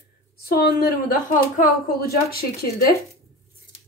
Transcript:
Soğanlarımı da halka halka olacak şekilde.